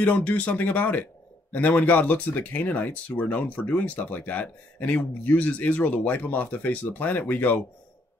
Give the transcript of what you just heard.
You don't do something about it. And then when God looks at the Canaanites, who were known for doing stuff like that, and he uses Israel to wipe them off the face of the planet, we go,